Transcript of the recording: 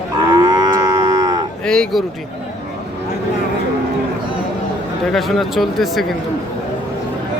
এই গরুটি দেখাশোনা চলতেছে কিন্তু।